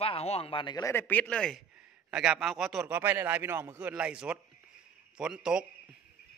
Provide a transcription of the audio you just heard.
ฟ้าฮ้องบาดนี้ก็เลยได้ปิดเลยนะครับ เอา ขอโทษขออภัยหลายๆ พี่น้อง เมื่อคืนไลฟ์สด ฝนตก